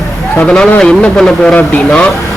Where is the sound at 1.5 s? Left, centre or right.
Left.